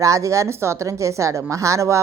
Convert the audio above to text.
రాజుగారిని స్తోత్రం చేశాడు. మహానుభావ.